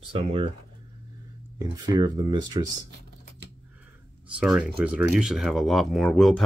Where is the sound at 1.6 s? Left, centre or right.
Centre.